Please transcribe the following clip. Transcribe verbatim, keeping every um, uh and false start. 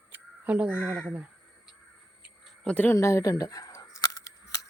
കണ്ടോ നിങ്ങൾ കിടക്കുന്നത്? ഒത്തിരി ഉണ്ടായിട്ടുണ്ട്.